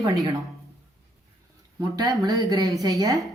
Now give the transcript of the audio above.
பண்ணிக்கணும். முட்டை மிளகு கிரேவி செய்ய.